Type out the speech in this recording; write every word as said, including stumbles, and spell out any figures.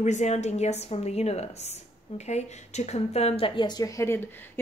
Resounding yes from the universe, okay? To confirm that, yes, you're headed,